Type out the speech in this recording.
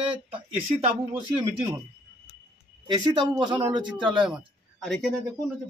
AC তাঁবু বসিয়ে meeting হলো, এসি তাঁবু বসানো হলো চিত্রালয় মাঠে। আর এখানে দেখুন হচ্ছে।